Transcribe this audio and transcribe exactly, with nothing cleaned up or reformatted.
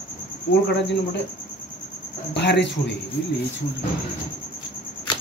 ওল কাটার জন্য বটে ভারী ছুরি, বুঝলি? এই ছুরি।